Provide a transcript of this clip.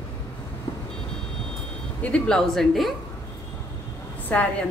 ఇది బ్లౌజ్ అండి. శారీ.